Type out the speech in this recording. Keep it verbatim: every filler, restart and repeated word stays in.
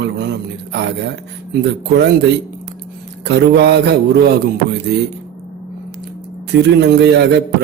உணர முடிகிறது. ஆக இந்த குழந்தை கருவாக உருவாகும் பொழுது திருநங்கையாக.